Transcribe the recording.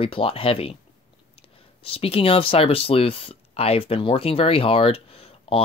Plot heavy. Speaking of CyberSleuth, I've been working very hard on